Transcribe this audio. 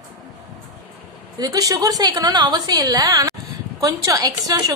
இதுக்கு சுகர் சேர்க்கணும்னு அவசியம் இல்லை, ஆனால் கொஞ்சம் எக்ஸ்ட்ரா.